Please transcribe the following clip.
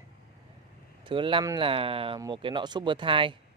Thứ năm là một cái nọ Super Thai.